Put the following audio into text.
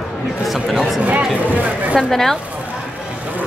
There's something else in there too. Something else?